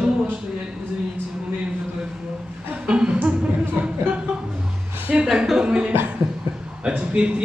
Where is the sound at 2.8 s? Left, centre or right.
Right.